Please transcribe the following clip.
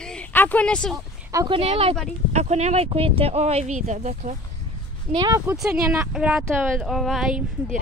Ako ne lajkujete ovaj video, dakle, nema kucanja na vrata ovaj direkt.